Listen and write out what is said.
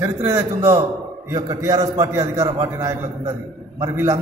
చరిత్ర ఏదైతుందో ఈ యొక్క టీఆర్ఎస్ పార్టీ అధికార పార్టీ నాయకులకు ఉన్నది. మరి వీళ్ళందరూ.